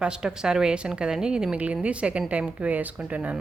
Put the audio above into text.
First ఒకసారి వేసాను కదండి, ఇది మిగిలింది సెకండ్ టైంకి వేసుకుంటున్నాను.